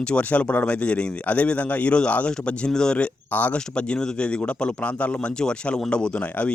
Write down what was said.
మంచి వర్షాలు పడడం అయితే జరిగింది. అదేవిధంగా ఈరోజు ఆగస్టు 18వ తేదీ కూడా పలు ప్రాంతాల్లో మంచి వర్షాలు ఉండబోతున్నాయి. అవి.